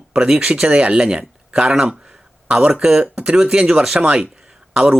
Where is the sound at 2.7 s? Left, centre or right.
Centre.